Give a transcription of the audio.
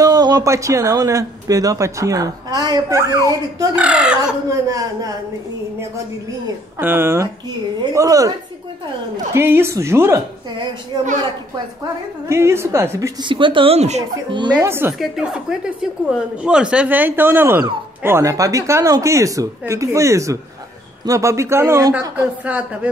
Uma patinha não, né? Perdeu uma patinha, né? Ah, eu peguei ele todo enrolado em negócio de linha. Aqui. Ele tem mais de 50 anos. Que isso, jura? É, eu moro aqui quase 40, né? Que isso, cara? Esse bicho tem 50 anos. O médico disse que ele tem 55 anos. Louro, você é velho então, né, Louro? Ó, não é pra bicar não, que isso? Que que foi isso? Não é pra bicar não. Ele já tá cansado, tá vendo?